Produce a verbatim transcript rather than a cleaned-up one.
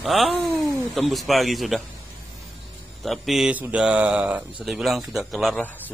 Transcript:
Oh, tembus pagi sudah. Tapi sudah bisa dibilang sudah kelar lah.